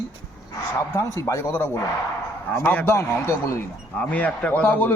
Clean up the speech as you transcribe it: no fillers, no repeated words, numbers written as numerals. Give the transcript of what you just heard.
সাবধান, সেই বাজে কথাটা বলো না। সাবধান হন, তো বলে দিলাম। আমি একটা কথা বলবি।